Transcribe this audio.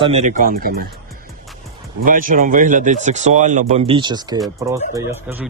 Американками. Вечором виглядить сексуально, бомбічно. Просто я ж кажу.